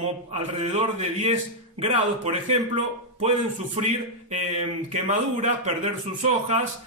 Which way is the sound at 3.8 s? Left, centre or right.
Centre.